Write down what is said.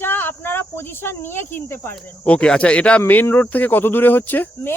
আপনারা পজিশন নিয়ে কিনতে পারবেন। ওকে, আচ্ছা, এটা মেন রোড থেকে কত দূরে হচ্ছে?